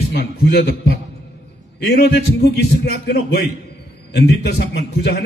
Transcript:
Man·kuja dipat. Inode chingko gisik ra·atgnok oi. Indita sak man·kujahane.